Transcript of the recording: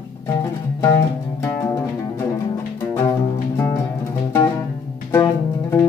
(no speech)